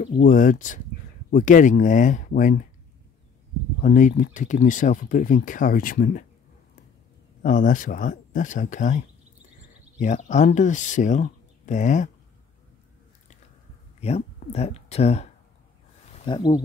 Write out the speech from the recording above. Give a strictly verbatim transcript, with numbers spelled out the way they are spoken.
Words were getting there when I need to give myself a bit of encouragement. Oh, that's all right. That's okay. Yeah, under the sill there. Yep, that, uh, that will